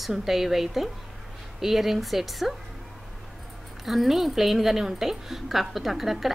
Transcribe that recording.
ఉంటాయి. ఇవైతే ear ring sets అన్నీ ప్లెయిన్గానే ఉంటాయి, కాకపోతే అక్కడక్కడ.